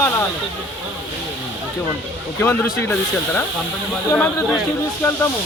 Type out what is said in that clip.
ముఖ్యమంత్రి దృష్టికి ఇట్లా తీసుకెళ్తారా? ముఖ్యమంత్రి దృష్టికి తీసుకెళ్తాము.